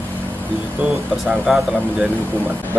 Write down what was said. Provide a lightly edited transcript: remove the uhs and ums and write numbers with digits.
Di situ tersangka telah menjalani hukuman.